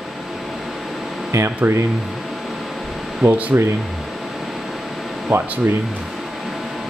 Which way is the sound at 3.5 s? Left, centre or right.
Right.